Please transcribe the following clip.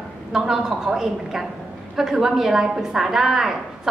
น้องๆของเขาเองเหมือนกัน ก็คือว่ามีอะไรปรึกษาได้